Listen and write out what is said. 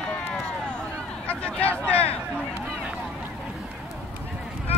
That's a touchdown.